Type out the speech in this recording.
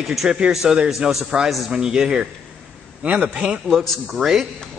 Your trip here so there's no surprises when you get here. And the paint looks great.